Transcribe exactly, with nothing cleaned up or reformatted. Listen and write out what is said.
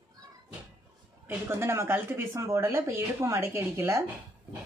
இதுக்கு வந்து நம்ம கழுத்து பீஸும் போடலை, இப்போ இடுப்பும் மடக்கி அடிக்கலை.